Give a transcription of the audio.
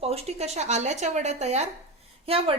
पौष्टिक अशा आल्याच्या वड्या तयार. ह्या वड्या.